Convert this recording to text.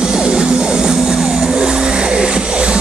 (no speech)